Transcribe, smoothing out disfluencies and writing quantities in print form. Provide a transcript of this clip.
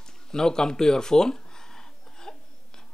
Now come to your phone.